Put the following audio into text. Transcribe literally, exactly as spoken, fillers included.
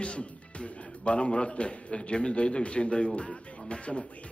Bana Murat de, Cemil dayı da Hüseyin dayı oldu. Anlatsana.